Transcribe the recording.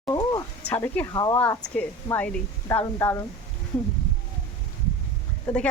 ও ছাদে কি হাওয়া আজকে মাইরি, দারুণ দারুণ। তো দেখি।